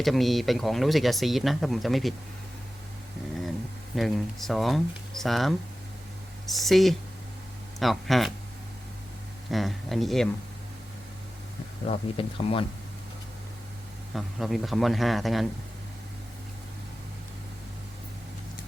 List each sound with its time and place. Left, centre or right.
0.0 s speech: centre
3.9 s speech: centre
9.5 s speech: centre
11.9 s speech: left
14.1 s speech: centre